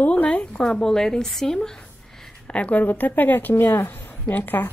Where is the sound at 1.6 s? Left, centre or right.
Centre.